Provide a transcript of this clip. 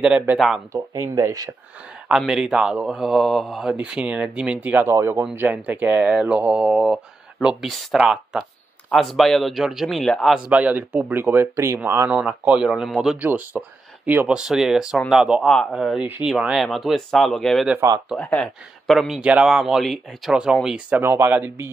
Meriterebbe tanto e invece ha meritato di finire nel dimenticatoio con gente che lo bistratta. Ha sbagliato George Miller, ha sbagliato il pubblico per primo a non accoglierlo nel modo giusto. Io posso dire che sono andato a dicevano, ma tu e Salo che avete fatto? Però minchia, eravamo lì e ce lo siamo visti, abbiamo pagato il biglietto.